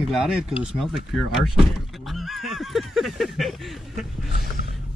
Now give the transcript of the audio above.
Glad it because it smelled like pure arse.